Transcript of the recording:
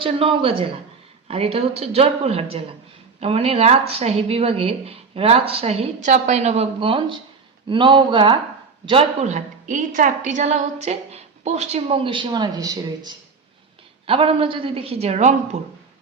নওগাঁ জেলা, আর এটা হচ্ছে জয়পুরহাট জেলা। তার মানে রাজশাহী বিভাগের রাজশাহী, চাঁপাইনবাবগঞ্জ, নওগাঁ, জয়পুরহাট এই চারটি জেলা হচ্ছে পশ্চিমবঙ্গের সীমানা ঘেঁষে রয়েছে। আবার আমরা যদি দেখি যে রংপুর,